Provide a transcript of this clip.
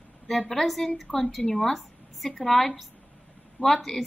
The present continuous describes what is.